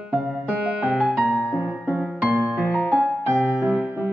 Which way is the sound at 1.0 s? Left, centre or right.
Centre.